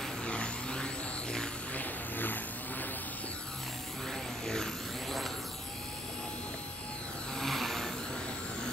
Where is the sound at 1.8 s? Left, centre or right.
Left.